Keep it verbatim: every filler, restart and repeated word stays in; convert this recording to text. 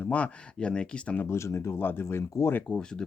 Нема, я не якийсь там наближений до влади воєнкор, якого сюди.